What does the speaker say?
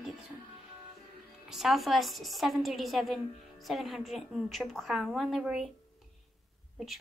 Do this one. Southwest 737-700 in Triple Crown 1 livery, which